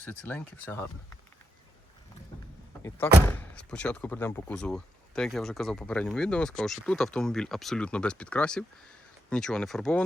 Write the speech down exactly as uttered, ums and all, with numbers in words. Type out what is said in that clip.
Все ціленьке, все гарно. І так, спочатку прийдемо по кузову. Так як я вже казав в попередньому відео, сказав, що тут автомобіль абсолютно без підкрасів, нічого не фарбовано.